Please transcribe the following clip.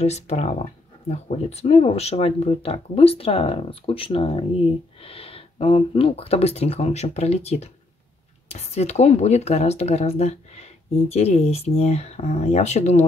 Справа находится. Ну, его вышивать будет так быстро, скучно и, ну, как-то быстренько, в общем, пролетит. С цветком будет гораздо-гораздо интереснее. Я вообще думала,